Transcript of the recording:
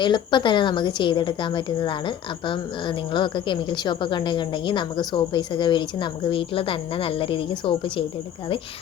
എളുപ്പം തന്നെ നമുക്ക് ചെയ്തെടുക്കാൻ പറ്റുന്നതാണ്. അപ്പം നിങ്ങളുമൊക്കെ കെമിക്കൽ ഷോപ്പൊക്കെ ഉണ്ടെങ്കിൽ നമുക്ക് സോപ്പ് ബേസൊക്കെ മേടിച്ച് നമുക്ക് വീട്ടിൽ തന്നെ നല്ല രീതിക്ക് സോപ്പ് ചെയ്തെടുക്കാവേ.